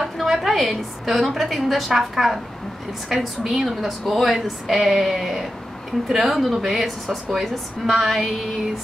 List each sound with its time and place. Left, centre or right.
0.0 s a woman's voice: centre
4.9 s a sound: centre
6.3 s a woman's voice: centre